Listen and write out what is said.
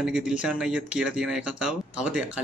එකේ දිල්ෂාන් අයියත් කියලා තියෙන ඒ කතාව. තව දෙයක්.